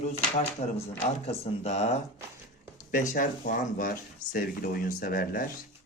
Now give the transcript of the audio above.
Kartlarımızın arkasında 5'er puan var sevgili oyun severler.